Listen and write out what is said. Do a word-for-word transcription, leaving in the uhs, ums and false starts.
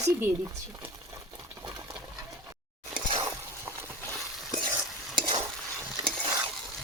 দিয়ে দিচ্ছি।